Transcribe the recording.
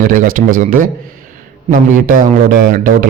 நிறைய கஸ்டமர்ஸ் வந்து நம்மக்கிட்ட அவங்களோட டவுட்.